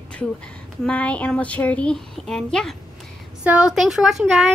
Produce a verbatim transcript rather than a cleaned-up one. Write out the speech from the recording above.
To my animal charity. And yeah, so thanks for watching, guys.